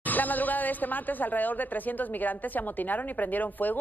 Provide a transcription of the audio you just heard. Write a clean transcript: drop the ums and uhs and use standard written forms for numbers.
La madrugada de este martes, alrededor de 300 migrantes se amotinaron y prendieron fuego.